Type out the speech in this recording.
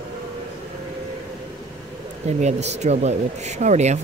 Then we have the strobe light, which I already have.